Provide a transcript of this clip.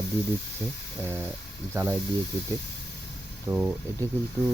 দিয়ে দিচ্ছে জ্বালায় দিয়ে কেটে। তো এটা কিন্তু।